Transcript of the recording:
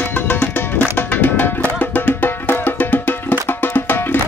(no speech)